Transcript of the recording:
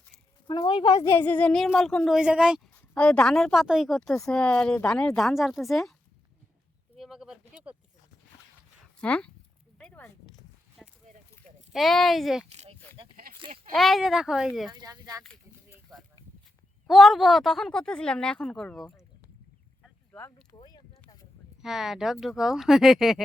মানে ওই পাশ দিয়ে যে নির্মল কুণ্ড, ওই জায়গায় ওই ধানের পাতই করতেছে, আর ধানের ধান ঝাড়তেছে। তুমি আমাকে আবার ভিডিও করতেছো? হ্যাঁ, এই যে, এই যে দেখো, এই যে। করবো, তখন করতেছিলাম না, এখন করবো। হ্যাঁ, ঢক ঢুকাও।